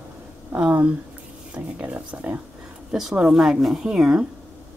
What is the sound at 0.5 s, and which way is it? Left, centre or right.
Speech, centre.